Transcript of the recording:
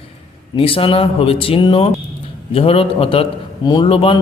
নিশানা হবে চিহ্ন। জহরত অর্থাৎ মূল্যবান।